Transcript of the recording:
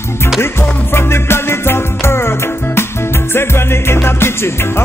He come from the planet of Earth. Say granny in the kitchen.